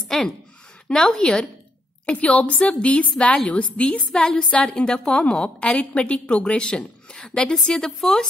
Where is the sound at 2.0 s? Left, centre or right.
Left.